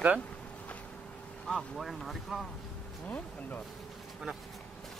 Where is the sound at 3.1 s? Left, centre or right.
Left.